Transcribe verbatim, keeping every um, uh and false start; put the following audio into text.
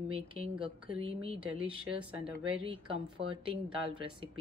Making a creamy, delicious and a very comforting dal recipe.